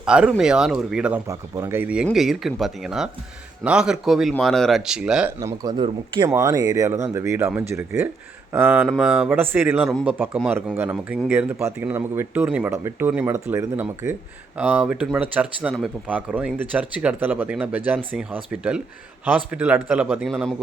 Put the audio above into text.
அருமையான ஒரு வீடை தான் பார்க்க போகிறோங்க. இது எங்கே இருக்குன்னு பார்த்தீங்கன்னா, நாகர்கோவில் மாநகராட்சியில் நமக்கு வந்து ஒரு முக்கியமான ஏரியாவில் தான் அந்த வீடு அமைஞ்சிருக்கு. நம்ம வடசேரிலாம் ரொம்ப பக்கமாக இருக்குங்க. நமக்கு இங்கேருந்து பார்த்தீங்கன்னா நமக்கு வெட்டூர்ணி மடத்துல இருந்து நமக்கு வெட்டூர்ணி மடம் சர்ச் தான் நம்ம இப்போ பார்க்குறோம். இந்த சர்ச்சுக்கு அடுத்தால பார்த்தீங்கன்னா பெஜான் சிங் ஹாஸ்பிட்டல் அடுத்தால பார்த்தீங்கன்னா நமக்கு.